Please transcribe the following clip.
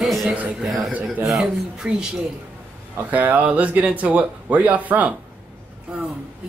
Yeah, check that out. Check that out. We appreciate it. Okay, let's get into where y'all from? We